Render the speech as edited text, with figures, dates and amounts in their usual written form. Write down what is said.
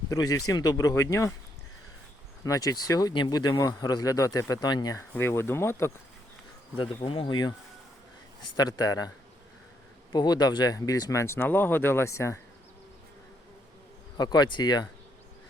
Друзі, всім доброго дня. Значить, сьогодні будемо розглядати питання виводу маток за допомогою стартера. Погода вже більш-менш налагодилася. Акація.